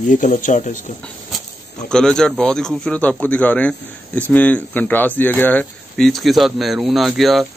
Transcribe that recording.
ये colour chart है इसका। कलर चार्ट बहुत ही खूबसूरत आपको दिखा रहे हैं। इसमें कंट्रास्ट दिया गया है, पीच के साथ मैरून आ गया।